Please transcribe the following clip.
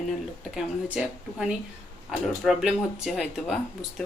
Final লুকটা কেমন হয়েছে। একটুখানি আলোর প্রবলেম হচ্ছে হয়তো বা, বুঝতে।